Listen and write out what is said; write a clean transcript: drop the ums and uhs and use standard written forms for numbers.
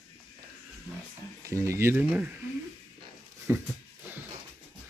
Can you get in there? Mm-hmm.